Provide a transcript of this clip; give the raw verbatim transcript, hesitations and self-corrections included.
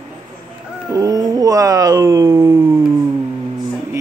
Wow.